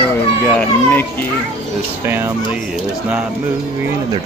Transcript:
We've got Mickey. This family is not moving, and they're